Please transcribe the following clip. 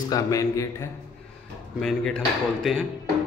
इसका main gate है, main gate हम खोलते हैं।